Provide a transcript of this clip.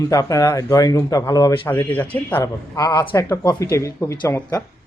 আপনারা ড্রয়িং রুমটা ভালোভাবে সাজাতে যাচ্ছেন তারা পাবেন। আছে একটা কফি টেবিল, খুবই চমৎকার।